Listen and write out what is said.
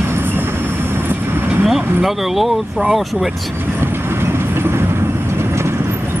Well, another load for Auschwitz.